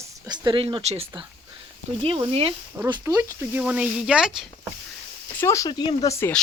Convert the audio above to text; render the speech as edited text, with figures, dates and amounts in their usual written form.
Стерильно чиста. Тоді вони ростуть, тоді вони їдять все, що їм дасиш.